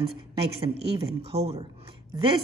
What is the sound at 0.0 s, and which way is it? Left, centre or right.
A woman's voice, centre.